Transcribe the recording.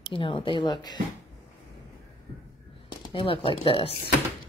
You know, they look like this.